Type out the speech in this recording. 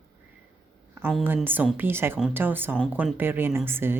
เอาเงินส่งพี่ชายของเจ้าสองคนไปเรียนหนังสือ